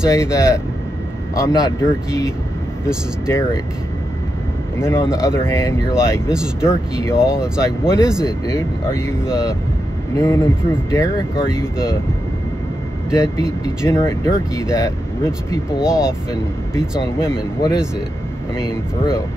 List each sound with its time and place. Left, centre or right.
0.0 s speech: centre
4.7 s speech: centre
7.2 s speech: centre
8.2 s speech: centre
13.1 s speech: centre
15.8 s speech: centre
17.6 s speech: centre